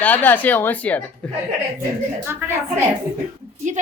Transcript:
દાદા છે હોશિયાર.